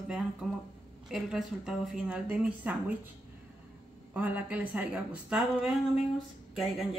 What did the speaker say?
Vean cómo el resultado final de mi sándwich. Ojalá que les haya gustado, vean amigos, que hayan.